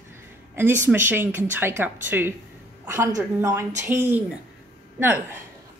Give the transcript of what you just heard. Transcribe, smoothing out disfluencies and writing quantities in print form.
And this machine can take up to 119, no,